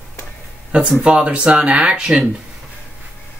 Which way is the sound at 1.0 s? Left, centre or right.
Centre.